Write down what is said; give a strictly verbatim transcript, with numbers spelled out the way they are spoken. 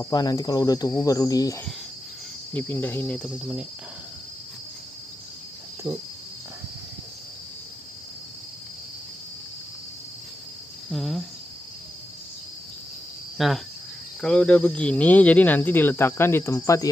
Apa nanti kalau udah tumbuh baru di dipindahin ya teman-teman ya. Tuh. Hmm. Nah, kalau udah begini, jadi nanti diletakkan di tempat